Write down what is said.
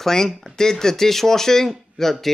Clean. I did the dishwashing.